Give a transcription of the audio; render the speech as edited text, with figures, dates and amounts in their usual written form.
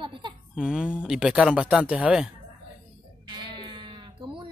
Y pescaron bastante, ¿sabes? Ah, como.